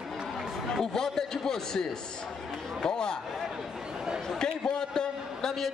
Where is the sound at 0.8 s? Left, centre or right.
Centre.